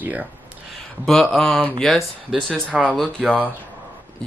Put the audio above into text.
Yeah. But yes, this is how I look, y'all.